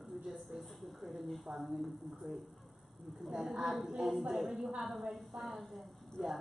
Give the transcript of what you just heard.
You just basically create a new filing and you can then add the end date. Whatever you have already filed then. Yeah.